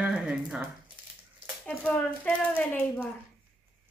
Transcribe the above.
El portero del Eibar.